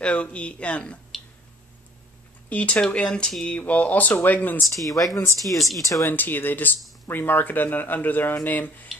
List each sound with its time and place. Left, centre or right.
0.0 s speech: centre
1.1 s a sound: centre
2.5 s speech: left
3.5 s speech: left
4.8 s speech: left
5.4 s speech: centre
5.8 s speech: left
6.0 s speech: left